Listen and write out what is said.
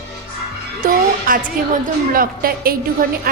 তো আজকের মতন ব্লগটা এইটুখানি।